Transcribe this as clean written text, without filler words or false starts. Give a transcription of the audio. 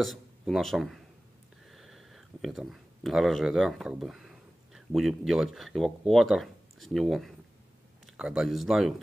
В нашем этом гараже, да, как бы будем делать эвакуатор с него, когда не знаю.